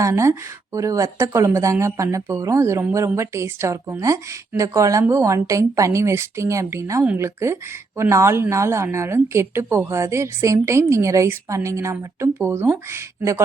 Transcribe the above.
ஒரு வத்த குழம்பு தாங்க பண்ண போகிறோம். அது ரொம்ப ரொம்ப டேஸ்ட்டாக இருக்குங்க. இந்த குழம்பு ஒன் டைம் பண்ணி வச்சிட்டிங்க அப்படின்னா உங்களுக்கு ஒரு 4 நாள் ஆனாலும் கெட்டு போகாது. சேம் டைம் நீங்கள் ரைஸ் பண்ணிங்கன்னா மட்டும் போதும். இந்த.